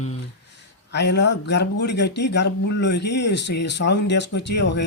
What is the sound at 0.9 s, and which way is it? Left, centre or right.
Speech, left.